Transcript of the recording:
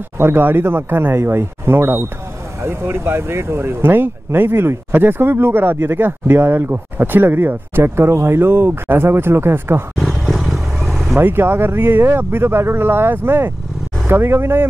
और गाड़ी तो मक्खन है ही भाई, नो डाउट। अभी थोड़ी वाइब्रेट हो रही हो। नहीं, नहीं फील हुई। अच्छा इसको भी ब्लू करा दिए थे क्या DRL को? अच्छी लग रही है यार। चेक करो भाई लोग, ऐसा कुछ लुक है इसका। भाई क्या कर रही है ये, अब भी तो पेट्रोल डलाया है इसमें। कभी कभी ना ये।